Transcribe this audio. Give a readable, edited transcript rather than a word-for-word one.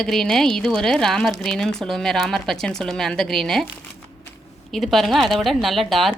Green. இது ஒரு ராமர் க்ரீனுன்னு சொல்லுவோமே, ராமர் பச்சைன்னு சொல்லுவோமே, அந்த க்ரீனு. இது பாருங்கள், அதை விட நல்லா டார்க்.